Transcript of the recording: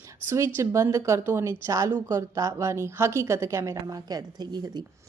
Switch બંધ કરતો અને ચાલુ કરવાની હકીકત કેમેરામાં કેદ થઈ ગઈ હતી.